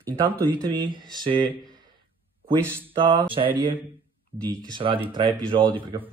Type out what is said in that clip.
Intanto ditemi se questa serie, che sarà di 3 episodi, perché